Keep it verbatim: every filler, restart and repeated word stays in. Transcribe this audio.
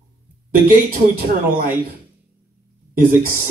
The gate to eternal life is exceeding.